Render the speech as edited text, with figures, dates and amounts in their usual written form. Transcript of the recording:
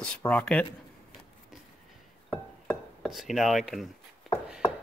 The sprocket. See, now I can